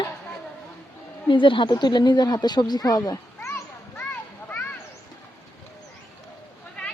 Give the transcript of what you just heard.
নিজের হাতে তুলে নিজের হাতে সবজি খাওয়া যায়।